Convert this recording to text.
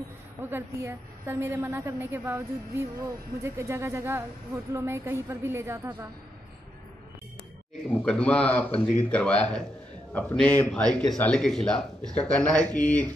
वो करती है। सर मेरे मना करने के बावजूद भी वो मुझे जगह जगह होटलों में कहीं पर भी ले जाता था। एक मुकदमा पंजीकृत करवाया है अपने भाई के साले के खिलाफ। इसका कहना है कि